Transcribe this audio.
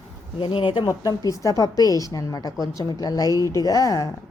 ఇక నేనైతే మొత్తం పిస్తా పప్పే వేసిన అనమాట. కొంచెం ఇట్లా లైట్గా.